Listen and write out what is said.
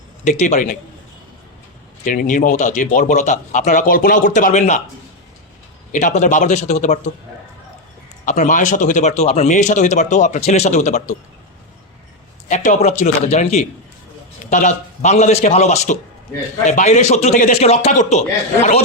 দেখতেই পারি নাই। যে নির্মমতা, যে বর্বরতা, আপনারা কল্পনাও করতে পারবেন না। এটা আপনাদের বাবাদের সাথে হতে পারতো, আপনার মায়ের সাথে হতে পারতো, আপনার মেয়ের সাথে হতে পারতো, আপনার ছেলের সাথে হতে পারতো। একটা অপরাধ ছিল তাদের, জানেন কি? তারা বাংলাদেশকে ভালোবাসতো, বাইরের শত্রু থেকে দেশকে রক্ষা করতো। আর।